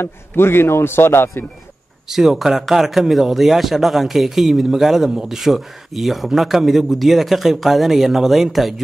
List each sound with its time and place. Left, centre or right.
0.0 s a man's voice: left
2.0 s speech: centre